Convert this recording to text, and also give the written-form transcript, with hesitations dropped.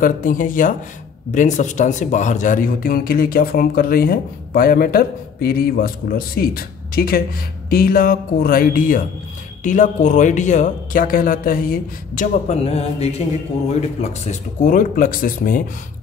करती हैं या ब्रेन सब्सटेंस से बाहर जा रही होती है, उनके लिए क्या फॉर्म कर रही हैं? पाया मैटर, पेरीवास्कुलर शीथ। ठीक है। टीला कोराइडिया, टीला कोरोइडिया क्या कहलाता है ये? जब अपन देखेंगे कोरोइड प्लक्सेस, तो कोरोइड प्लक्सेस में